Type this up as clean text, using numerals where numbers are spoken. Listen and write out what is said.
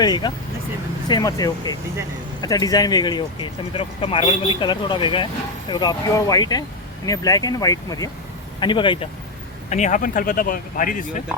वेगळी आहे का? सेमच आहे, ओके. डिझाईन. अच्छा, डिझाईन वेगळी, ओके. तर मित्र, फक्त मार्बलमध्ये कलर थोडा वेगळा आहे. हे बघा, प्युअर व्हाईट आहे आणि ब्लॅक अँड व्हाईटमध्ये आहे. आणि बघा इथं, आणि हा पण खलबत्ता बघा, भारी दिसतोय.